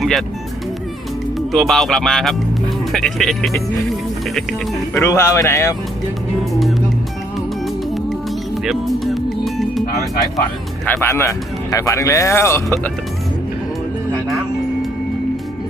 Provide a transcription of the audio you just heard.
ผมจะ ตัวเบากลับมาครับ ไม่รู้พาไปไหนครับ เดี๋ยว พาไปขายฝัน ขายฝันอ่ะขายฝันอีกแล้ว ขายน้ำ